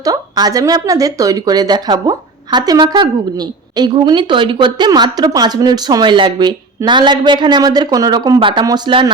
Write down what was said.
তো আজ আমি আপনাদের তৈরি করে দেখাবো হাতে মাখা ঘুগনি। এই ঘুগনি তৈরি করতে মাত্র 5 মিনিট সময় লাগবে। না লাগবে এখানে আমাদের কোনো রকম বাটা মশলা, না।